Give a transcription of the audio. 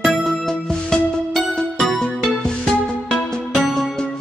(no speech)